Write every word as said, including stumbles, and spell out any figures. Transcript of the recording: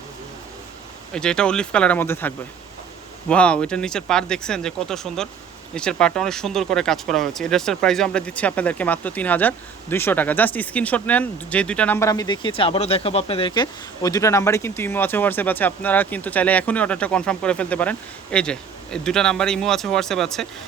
এই যে এটা অলিভ কালারের মধ্যে থাকবে। ওয়াও, এটা নিচের পাড় দেখছেন যে কত সুন্দর, নিচের পাড়টা অনেক সুন্দর করে কাজ করা হয়েছে। এই ড্রেসটার প্রাইসও আমরা দিচ্ছি আপনাদেরকে মাত্র তিন হাজার দুইশো টাকা। জাস্ট স্ক্রিনশট নেন, যে দুইটা নাম্বার আমি দেখিয়েছি আবারও দেখাবো আপনাদেরকে, ওই দুটো নাম্বারে কিন্তু ইমো আছে, হোয়াটসঅ্যাপ আছে। আপনারা কিন্তু চাইলে এখনই অর্ডারটা কনফার্ম করে ফেলতে পারেন। এই যে এই দুটো নাম্বারে ইমো আছে, হোয়াটসঅ্যাপ আছে।